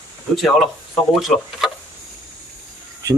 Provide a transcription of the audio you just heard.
都切好了，烧火去了。今